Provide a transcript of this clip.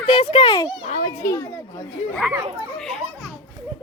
तेच काय?